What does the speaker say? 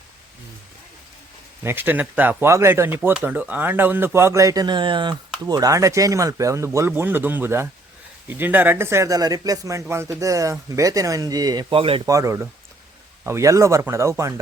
Next ನೆತ್ತ fog light ಒಂಜಿ ಪೋತುಂಡು. And ಒಂದು ಫಾಗ್ ಲೈಟ್ನ್ ತೂವೊಡು, ಆಂಡ ಚೇಂಜ್ ಮಲ್ಪೆ. ಒಂದು ಬೊಲ್ಬು ಉಂಡು ದುಂಬುದ. ಇಜ್ಜಿಂಡ ರಡ್ಡ್ ಸೈಡ್ದಲ್ಲ ರಿಪ್ಲೇಸ್ಮೆಂಟ್ ಮಲ್ತದ್ದು ಬೇತೆನೆ ಒಂಜಿ ಫಾಗ್ ಲೈಟ್ ಪಾಡೋಡು. ಅವು ಎಲ್ಲೋ ಬರ್ಪುಂಡದ ಅವು ಪಾಂಡ.